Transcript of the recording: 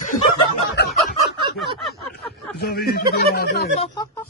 There's nothing you can do about this.